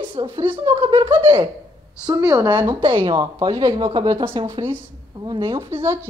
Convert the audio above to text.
O frizz do meu cabelo, cadê? Sumiu, né? Não tem, ó. Pode ver que meu cabelo tá sem um frizz, nem um frisadinho.